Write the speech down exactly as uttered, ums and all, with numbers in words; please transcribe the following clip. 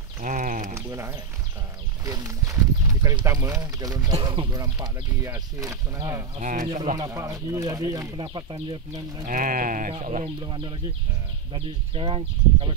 Ha. Cubalah eh. Ha, mungkin ini kali pertama kita belum tahu, belum nampak lagi hasil sebenarnya. Ha, hasilnya belum nampak lagi, jadi yang pendapatan dia benar Ha, insyaAllah. belum belum ada lagi. Ha. Jadi sekarang kalau